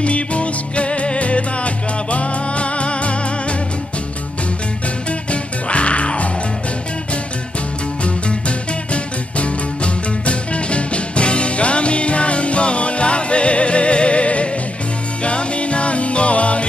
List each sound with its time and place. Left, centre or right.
0.0 s music: left
5.3 s music: left
8.0 s music: left